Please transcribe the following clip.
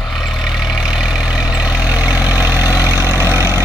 (no speech)